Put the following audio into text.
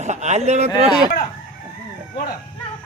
ಅಲ್ಲೇ.